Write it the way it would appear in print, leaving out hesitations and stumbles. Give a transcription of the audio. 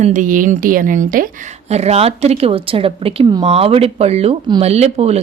ఏంటి అని అంటే రాత్రికి వచ్చేటప్పటికి మామిడి పళ్ళు, మల్లెపూలు.